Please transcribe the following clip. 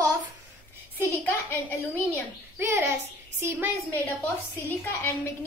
Of silica and aluminium, whereas cement is made up of silica and magnesium.